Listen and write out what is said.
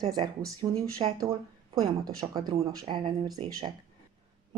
2020 júniusától folyamatosak a drónos ellenőrzések.